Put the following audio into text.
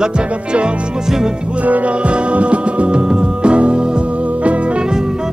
Dlaczego wciąż musimy płynąć?